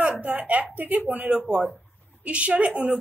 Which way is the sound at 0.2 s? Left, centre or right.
Right.